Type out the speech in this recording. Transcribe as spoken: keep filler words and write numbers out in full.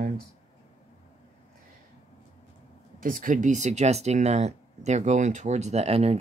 This could be suggesting that they're going towards the energy.